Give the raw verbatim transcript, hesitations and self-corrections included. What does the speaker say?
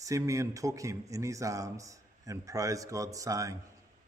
Simeon took him in his arms and praised God, saying,